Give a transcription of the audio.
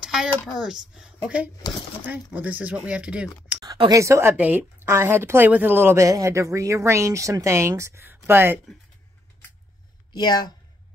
Entire purse. Okay. Okay. Well, this is what we have to do. Okay, so update. I had to play with it a little bit. I had to rearrange some things, but yeah.